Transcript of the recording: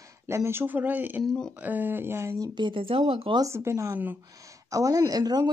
لما يشوف الرأي انه يعني بيتزوج غصب عنه. اولا الرجل.